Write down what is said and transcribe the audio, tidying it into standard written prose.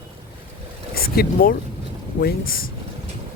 Skidmore, Wings.